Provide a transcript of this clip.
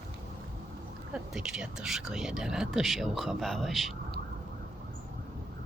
A ty, kwiatuszku jeden, a tu się uchowałeś.